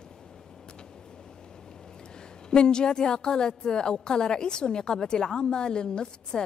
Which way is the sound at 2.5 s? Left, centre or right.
Left.